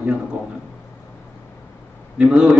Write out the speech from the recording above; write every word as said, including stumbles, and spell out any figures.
一样的功能。你们如果